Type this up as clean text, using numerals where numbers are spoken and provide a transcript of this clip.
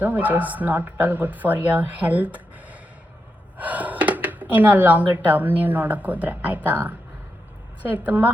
Which is not at all good for your health in a longer term ನೀವು ನೋಡೋಕ್ಕೋದ್ರೆ, ಆಯಿತಾ? So ಇದು ತುಂಬ.